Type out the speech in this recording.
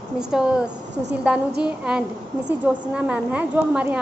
Mister Sushil Danu ji and Mrs Jyotsna ma'am हैं, जो हमारे यहाँ।